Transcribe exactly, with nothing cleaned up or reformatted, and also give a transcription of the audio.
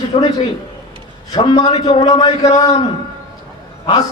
শুনেছি। সম্মানিত ওলামায়ে কেরাম, আজ।